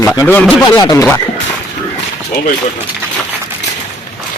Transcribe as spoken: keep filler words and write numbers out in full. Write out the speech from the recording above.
ഇജ്ജ് പണി കാട്ടണ്ടാ. ഓൻ പോയിക്കോട്ടെ.